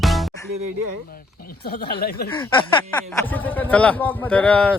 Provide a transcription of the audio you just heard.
आपली रेडी आहे. चला तर.